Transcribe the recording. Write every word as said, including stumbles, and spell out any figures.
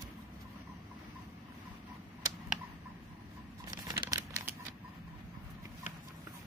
(no speech)